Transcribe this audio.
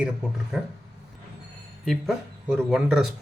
கீரை போட்டிருக்கேன். இப்போ ஒரு 1.5 ஸ்பூன்.